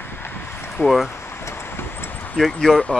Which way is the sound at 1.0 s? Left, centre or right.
Left.